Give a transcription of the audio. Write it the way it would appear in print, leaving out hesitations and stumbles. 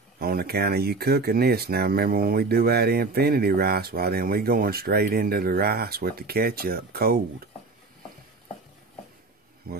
On account of you cooking this. Now remember when we do that Infinity rice, well then we going straight into the rice with the ketchup cold. We'll